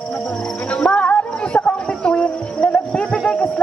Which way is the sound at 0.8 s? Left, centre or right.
Left.